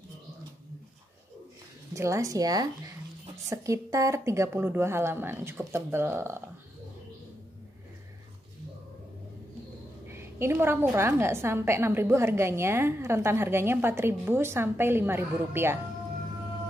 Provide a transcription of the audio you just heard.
Jelas ya, sekitar 32 halaman, cukup tebel. Ini murah-murah, nggak sampai 6.000 harganya, rentan harganya 4.000 sampai 5.000 rupiah.